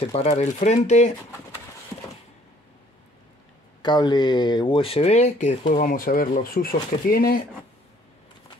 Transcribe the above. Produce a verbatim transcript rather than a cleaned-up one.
Separar el frente, cable U S B, que después vamos a ver los usos que tiene.